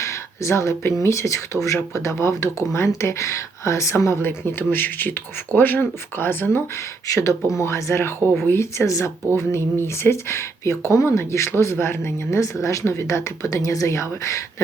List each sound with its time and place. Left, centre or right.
0.0 s a sound: left
1.0 s speech: left
4.2 s speech: left
7.1 s speech: left
8.9 s speech: left